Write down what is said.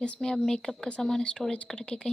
इसमें अब मेकअप का सामान स्टोरेज करके कहीं।